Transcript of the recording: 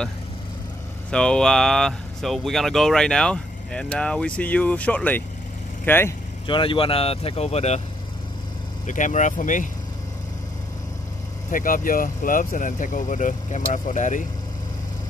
So we're gonna go right now, and we see you shortly. Okay, Jonah, you wanna take over the camera for me? Take off your gloves and then take over the camera for Daddy.